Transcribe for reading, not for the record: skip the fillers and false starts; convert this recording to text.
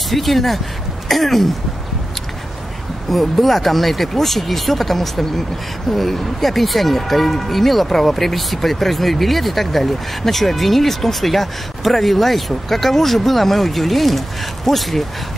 Действительно, была там на этой площади и все, потому что я пенсионерка, имела право приобрести проездной билет и так далее. Значит, обвинили в том, что я провела и все. Каково же было мое удивление после